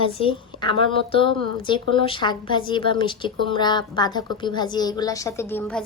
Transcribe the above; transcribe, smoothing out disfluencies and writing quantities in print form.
ভাজি। আমার মতো যে কোনো শাক ভাজি বা মিষ্টি কুমড়া, বাঁধাকপি ভাজি, এগুলোর সাথে ডিম ভাজি।